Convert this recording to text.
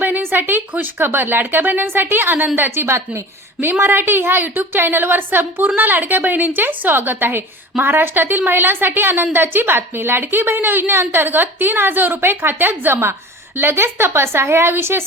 बहिणींसाठी खुशखबर, लाडक्या बहिणींसाठी आनंदाची बातमी. मी मराठी ह्या युट्यूब चॅनलवर संपूर्ण लाडक्या बहिणींचे स्वागत आहे. महाराष्ट्रातील महिलांसाठी आनंदाची बातमी. लाडकी बहीण योजनेअंतर्गत 3000 रुपये खात्यात जमा, लगेच तपासा. ह्या विषय.